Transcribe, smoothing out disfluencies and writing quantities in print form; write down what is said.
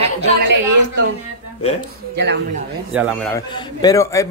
Yo no le he visto. ¿Eh? Ya la vamos a ver. Ya la vamos a ver. Pero.